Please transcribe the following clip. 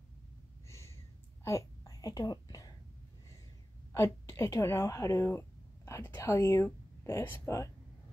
I don't know how to tell you this, but.